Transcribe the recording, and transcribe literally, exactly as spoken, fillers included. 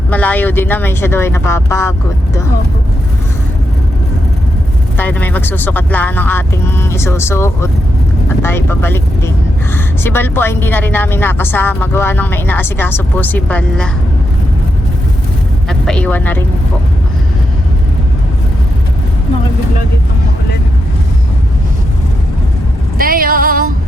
Malayo din naman siya daw ay napapagod. Opo. Tayo na may magsusukat lang ng ating isusuot at tayo pabalik din. Si Bal po ay hindi na rin namin nakasama. Gawa ng may inaasikaso po si Bal. Nagpaiwan na rin po. Nakibigla dito maulan. Teo!